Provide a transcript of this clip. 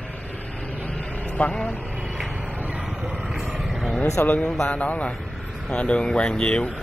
Vắng lắm. Sau lưng chúng ta đó là đường Hoàng Diệu.